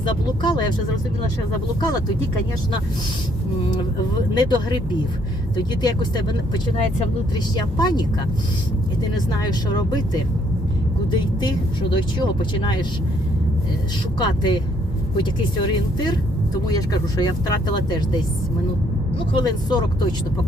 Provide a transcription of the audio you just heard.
Заблукала, я вже зрозуміла, що я заблукала, тоді, звісно, не до грибів. Тоді ти якось тебе починається внутрішня паніка, і ти не знаєш, що робити, куди йти, що до чого, починаєш шукати хоч якийсь орієнтир. Тому я ж кажу, що я втратила теж десь минут, ну, хвилин 40 точно.